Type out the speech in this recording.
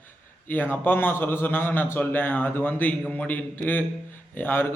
எங்கள் அப்பா அம்மா சொல்ல சொன்னாங்க, நான் சொல்லேன். அது வந்து இங்கே முடின்ட்டு யாருக்கும்.